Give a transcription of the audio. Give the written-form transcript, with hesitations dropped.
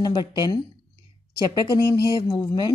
Number 10, chapter का name है movement.